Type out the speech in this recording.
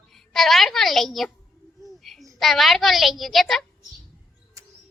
તાર વાળ કોણ લઈ ગયું? તાર વાળ કોણ લઈ ગયું કે તો?